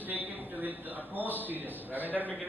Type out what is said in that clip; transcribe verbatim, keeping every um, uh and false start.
Take it with utmost seriousness. Ravinder, మీకు.